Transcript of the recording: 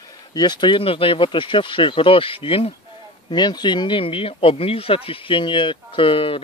Jest to jedno z najwartościowszych roślin, między innymi obniża ciśnienie krwi.